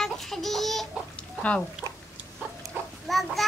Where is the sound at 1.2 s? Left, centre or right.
Centre.